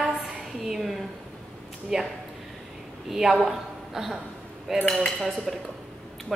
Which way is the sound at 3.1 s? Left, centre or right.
Centre.